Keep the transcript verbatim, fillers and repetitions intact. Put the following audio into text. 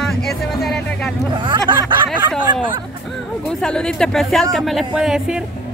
Ese va a ser el regalo. Eso. ¿Algún saludito especial que me les puede decir?